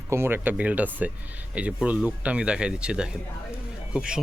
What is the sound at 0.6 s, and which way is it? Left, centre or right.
Speech, right.